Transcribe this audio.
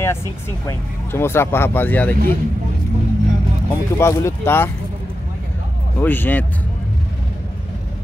É 5,50. Deixa eu mostrar pra rapaziada aqui como que o bagulho tá nojento.